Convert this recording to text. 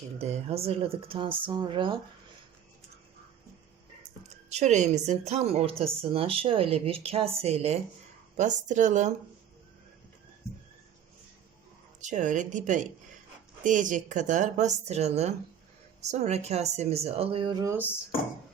Şekilde hazırladıktan sonra çöreğimizin tam ortasına şöyle bir kaseyle bastıralım. Şöyle dibe değecek kadar bastıralım. Sonra kasemizi alıyoruz.